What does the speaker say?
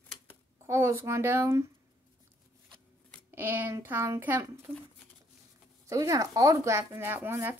Carlos Rondon, and Tom Kemp. So we got an autograph in that one. That's